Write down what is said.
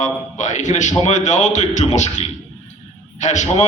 এখানে সময় দেওয়াও তো একটু মুশকিল। হ্যাঁ, সময়।